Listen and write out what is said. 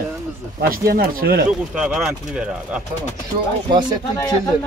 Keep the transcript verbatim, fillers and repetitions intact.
Başlayanlar söyle. Şu kuşlara garantili ver abi. Al. Tamam. Şu bahsettiğim kirli.